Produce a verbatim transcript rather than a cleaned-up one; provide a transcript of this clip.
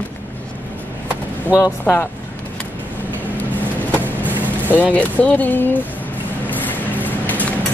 Well stocked. So we're gonna get two of these.